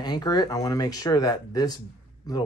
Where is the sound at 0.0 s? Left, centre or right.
Centre.